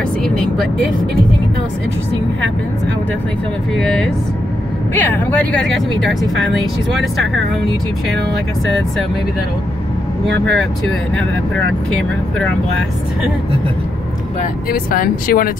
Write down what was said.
Evening, but if anything else interesting happens, I will definitely film it for you guys. But yeah, I'm glad you guys got to meet Darcy finally. She's wanting to start her own YouTube channel, like I said, so maybe that'll warm her up to it now that I put her on camera, put her on blast. But it was fun. She wanted